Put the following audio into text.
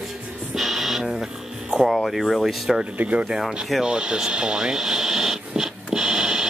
The quality really started to go downhill at this point.